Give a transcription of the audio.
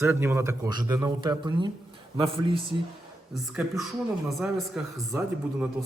Всередині вона також йде на утепленні, на флісі, з капюшоном на зав'язках, ззаді буде на.